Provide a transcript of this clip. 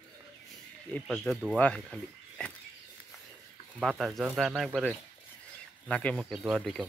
এই পাশ দিয়ে ধোয়া হয় খালি, বাতাস যখন যায় না একবারে নাকে মুখে ধোয়া ঢুকে।